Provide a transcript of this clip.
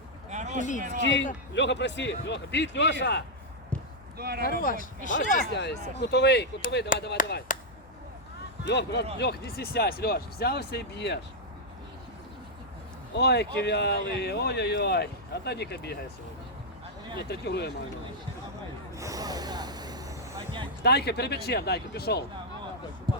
Блин. Скинь. Леха, проси. Леха, бить, Леша! Хорош. Бачиш, Еще. стесняється. Кутовий, кутовий, давай, давай, давай. Лех, брат, Лех, не стесняйся, Леш, взявся і б'єш. Ой, які вялі, ой-ой-ой. А та Ніка бігає сьогодні. Ні, третю гру я маю на увазі. Дайка, перед м'ячем, Дайка, пішов.